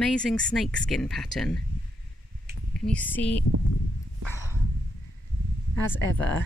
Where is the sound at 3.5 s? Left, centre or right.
Right.